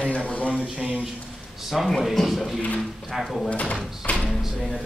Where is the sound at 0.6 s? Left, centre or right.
Right.